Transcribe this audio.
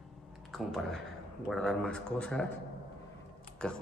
Como para guardar más cosas.